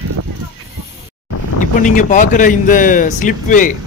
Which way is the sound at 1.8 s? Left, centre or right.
Centre.